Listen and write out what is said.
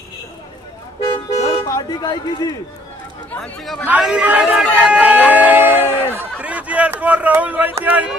Sir, party काय की थी? 3 cheers for Rahul Vaidya.